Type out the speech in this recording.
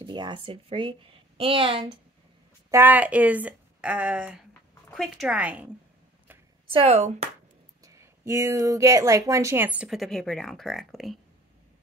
To be acid free, and that is quick drying. So you get like one chance to put the paper down correctly.